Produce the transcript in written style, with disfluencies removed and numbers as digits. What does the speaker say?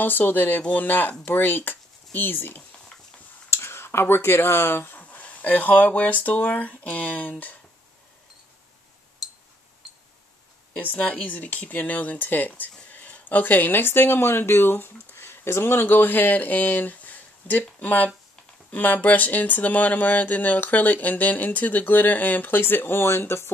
So that it will not break easy. I work at a hardware store, and it's not easy to keep your nails intact. Okay, next thing I'm going to do is I'm going to go ahead and dip my brush into the monomer, then the acrylic, and then into the glitter, and place it on the